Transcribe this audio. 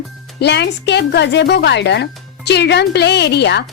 Landscape gazebo garden, children play area.